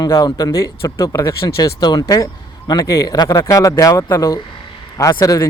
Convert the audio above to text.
ఉంటుంది. చుట్టూ ప్రదక్షిణ చేస్తూ ఉంటే మనకి రకరకాల దేవతలు ఆశీర్వదించి.